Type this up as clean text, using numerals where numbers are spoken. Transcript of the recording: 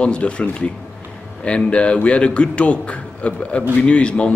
Differently. And we had a good talk. We knew his mom.